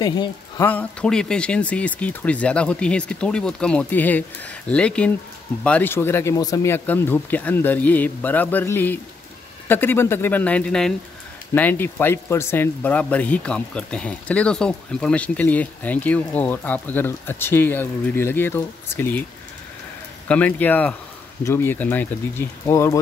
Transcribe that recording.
हैं। हाँ, थोड़ी एफिशिएंसी इसकी थोड़ी ज़्यादा होती है, इसकी थोड़ी बहुत कम होती है, लेकिन बारिश वगैरह के मौसम में या कम धूप के अंदर ये बराबरली तकरीबन 99-95% बराबर ही काम करते हैं। चलिए दोस्तों, इन्फॉर्मेशन के लिए thank you. और आप अगर अच्छी वीडियो लगी है तो इसके लिए कमेंट या जो भी ये करना है कर दीजिए। और बहुत।